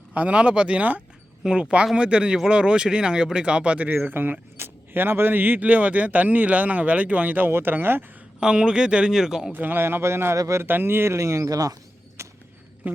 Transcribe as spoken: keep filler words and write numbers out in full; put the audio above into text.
அதனால் பார்த்தீங்கன்னா உங்களுக்கு பார்க்கும்போது தெரிஞ்சு இவ்வளோ ரோஸ் செடி நாங்கள் எப்படி காப்பாற்றிட்டு இருக்கோங்கன்னு. ஏன்னா பார்த்தீங்கன்னா வீட்லேயே பார்த்தீங்கன்னா தண்ணி இல்லாத நாங்கள் விலைக்கு வாங்கி தான் ஊற்றுறோங்க. உங்களுக்கே தெரிஞ்சிருக்கும், ஓகேங்களா. ஏன்னா பார்த்தீங்கன்னா நிறைய பேர் தண்ணியே இல்லைங்க இங்கெல்லாம்.